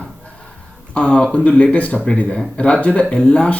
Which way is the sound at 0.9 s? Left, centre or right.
Left.